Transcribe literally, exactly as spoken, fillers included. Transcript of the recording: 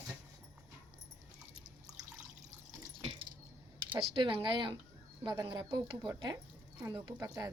First வெங்காயம் வதங்குறப்ப உப்பு போட்டேன், அந்த உப்பு பத்தாது.